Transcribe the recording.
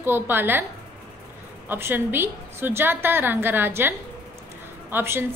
Gopalan, option B Sujatha Rangarajan, option.